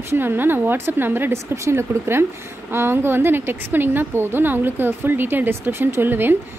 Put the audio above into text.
வேணும்னா நான் வாட்ஸ்அப் நம்பரை டிஸ்கிரிப்ஷனில் கொடுக்குறேன். அவங்க வந்து எனக்கு டெக்ஸ்ட் பண்ணிங்கன்னா போதும், நான் உங்களுக்கு full detail description சொல்லுவேன்.